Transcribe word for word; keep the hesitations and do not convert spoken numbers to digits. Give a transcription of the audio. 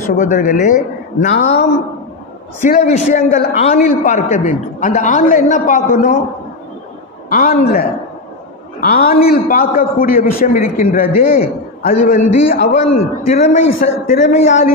சகோதரர்களே, நாம் சில விஷயங்கள் ஆணில் பார்க்க வேண்டும். அந்த ஆண்ல என்ன பார்க்கணும்? ஆண்ல ஆணில் பார்க்கக்கூடிய விஷயம் இருக்கின்றது. அது வந்து அவன் திறமை திறமையாளி.